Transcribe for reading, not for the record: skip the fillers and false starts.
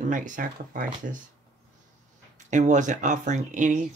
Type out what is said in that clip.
Make sacrifices and wasn't offering any